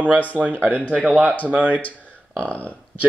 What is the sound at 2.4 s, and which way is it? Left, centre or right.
Speech, left.